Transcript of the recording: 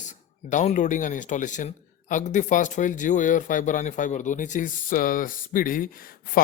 Downloading आणि installation अगदी fast होईल. जिओ एअर फायबर आणि फायबर दोन्हीची स्पीड ही.